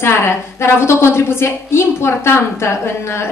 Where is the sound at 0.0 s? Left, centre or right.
Left.